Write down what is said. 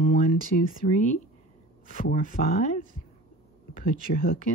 1, 2, 3, 4, 5. Put your hook in.